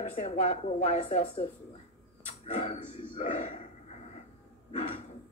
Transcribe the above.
Understand what YSL stood for? Your Honor, this is,